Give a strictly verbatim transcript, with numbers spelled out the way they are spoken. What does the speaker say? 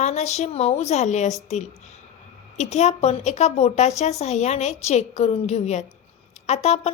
छान असे मऊ झाले असतील. इथे आपण एका बोटाच्या साहाय्याने चेक करून घेऊयात. आता आपण.